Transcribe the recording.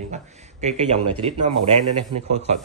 Cái dòng này thì đít nó màu đen nên khỏi.